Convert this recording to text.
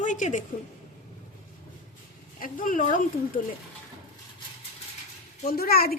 হয়েছে দেখুন, একদম নরম তুলতুলে। বন্ধুরা, আজকে।